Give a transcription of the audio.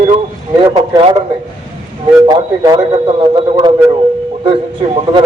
మీరు మీ యొక్క క్యాడర్ని, మీ పార్టీ కార్యకర్తలందరినీ కూడా మీరు ఉద్దేశించి ముందుగానే.